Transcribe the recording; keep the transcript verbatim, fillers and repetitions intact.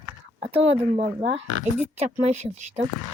Atamadım valla. Edit yapmaya çalıştım.